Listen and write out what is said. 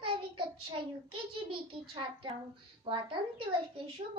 कक्षा UKGB की छात्रा हूँ। गौतम दिवस के शुभ।